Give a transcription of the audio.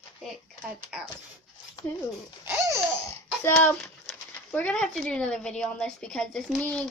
It cut out. Ooh. So, we're going to have to do another video on this because this mini